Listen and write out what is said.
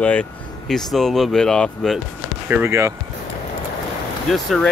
Way. He's still a little bit off, but here we go. Just a